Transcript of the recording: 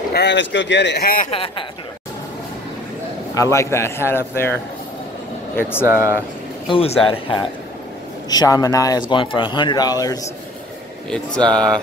All right, let's go get it. I like that hat up there. It's, who is that hat? Sean Manaea is going for $100. It's